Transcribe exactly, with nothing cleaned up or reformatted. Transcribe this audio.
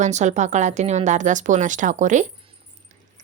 ಒಂದು ಸ್ವಲ್ಪ ಹಾಕೊಳತ್ತೀನಿ, ಒಂದು ಅರ್ಧ ಸ್ಪೂನ್ ಅಷ್ಟು ಹಾಕೋರಿ.